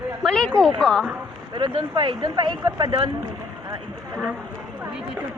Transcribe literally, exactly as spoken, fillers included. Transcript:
Maliko ka. Pero doon pa eh. Doon pa ikot pa doon. Ah, ikot pa doon.